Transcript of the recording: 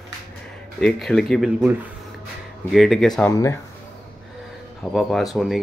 एक खिड़की बिल्कुल गेट के सामने, हवा पास होने।